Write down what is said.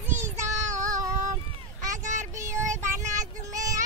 عزیزم، اگر بیای به نزدم.